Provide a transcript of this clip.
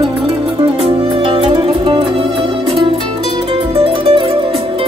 (no speech)